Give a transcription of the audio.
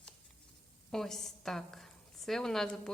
Ось так. Це у нас буде.